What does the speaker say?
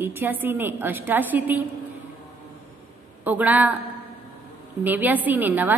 88 ને 88થી, 89 ને 89.